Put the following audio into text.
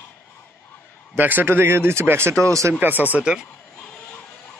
Back সাইডটা দেখিয়ে দিচ্ছি, ব্যাক সাইডটাও সেম কাজ আছে এটার।